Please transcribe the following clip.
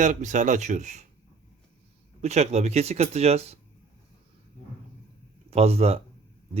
Yarık misali açıyoruz. Bıçakla bir kesik atacağız. Fazla.